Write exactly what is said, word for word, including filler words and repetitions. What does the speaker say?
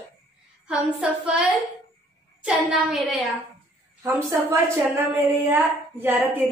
हम सफर चन्ना मेरेया. हम सफर चन्ना मेरेया यारा तेरी.